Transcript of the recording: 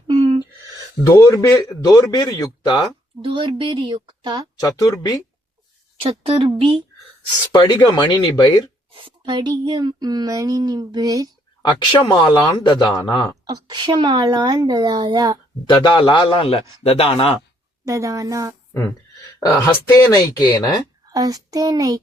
தோர்பிர் யுக்தா. दोर्भिर्युक्ता. சதுர்பி. चतुर्भि. ஸ்படிக மணிநிபைர். स्फटिकमणिनिभिर्. அக்ஷமாலான் ததானா. अक्षमालान् ददाना. ததாலாலாம் இல்ல, ததானா. ददाना. ஹஸ்தேனைகேன. हस्तेनैकेन.